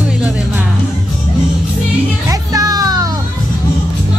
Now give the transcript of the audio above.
Y lo demás. ¡Eso!